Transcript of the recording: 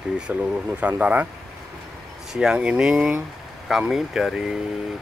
Di seluruh Nusantara. Siang ini kami dari